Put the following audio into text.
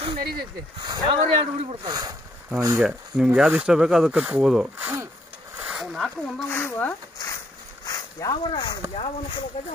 ನಡೀತೈತಿ, ಯಾವ ಎರಡು ಹುಡಿ ಬಿಡ್ತಾವೆ. ಹಾಂ, ಹಿಂಗೆ ನಿಮ್ಗೆ ಯಾವ್ದು ಇಷ್ಟ ಬೇಕೋ ಅದಕ್ಕೆ ಕಟ್ಕೋಬೋದು. ಹ್ಞೂ, ಅವು ನಾಲ್ಕು ಒಂದ ಮನಿವ ಯಾವ ಯಾವ ಅನುಕೂಲ.